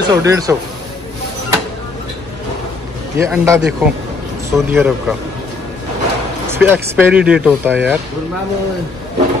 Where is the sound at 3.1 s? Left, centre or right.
Centre.